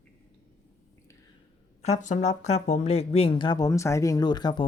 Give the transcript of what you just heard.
ครับสำหรับครับผมเลขวิ่งครับผมสายวิ่งรูดครับผม